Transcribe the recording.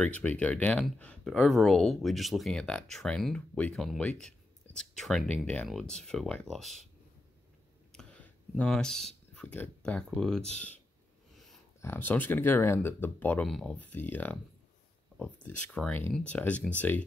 Streaks we go down, but overall, we're just looking at that trend week on week. It's trending downwards for weight loss. Nice. If we go backwards, so I'm just going to go around the bottom of the screen. So as you can see,